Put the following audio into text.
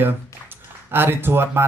Attitude អត់បាន។